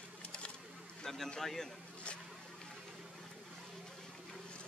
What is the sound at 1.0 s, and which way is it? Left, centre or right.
Speech, centre.